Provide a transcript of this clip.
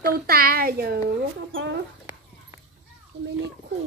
Tôi ta giờ nó có khó. Mấy.